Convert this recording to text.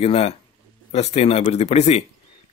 ರಸ್ತೆಯನ್ನು ಅಭಿವೃದ್ಧಿಪಡಿಸಿ.